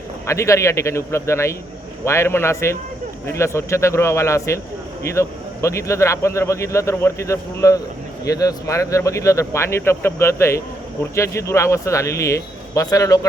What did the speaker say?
अधिकारी या ठिकाणी उपलब्ध नाही. वायरमन असेल, इथला स्वच्छतागृहावाला असेल, इथं बघितलं जर आपण जर बघितलं तर वरती जर पूर्ण हे जर स्मारक जर बघितलं तर पाणी टपटप गळतं आहे, खुर्च्यांची दुरावस्था झालेली आहे, बसायला लोकांना.